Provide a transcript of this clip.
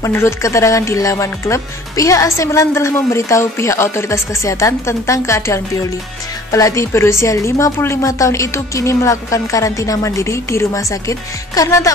Menurut keterangan di laman klub, pihak AC Milan telah memberitahu pihak otoritas kesehatan tentang keadaan Pioli. Pelatih berusia 55 tahun itu kini melakukan karantina mandiri di rumah sakit karena tak